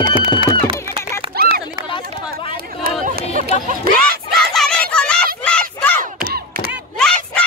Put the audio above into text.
Let's go, San Nicolas! Let's go! Let's go!